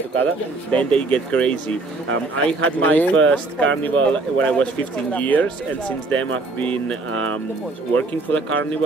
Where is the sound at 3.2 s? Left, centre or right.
Left.